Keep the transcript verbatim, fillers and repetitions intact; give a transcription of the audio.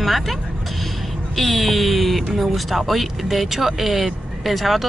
Mate y me gusta. Hoy, de hecho, eh, pensaba todo.